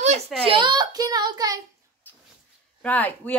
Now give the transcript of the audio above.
I was joking, okay. Right, we